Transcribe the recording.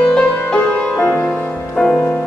(no speech)